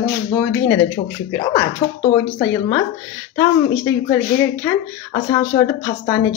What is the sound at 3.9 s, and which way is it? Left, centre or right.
Speech, centre.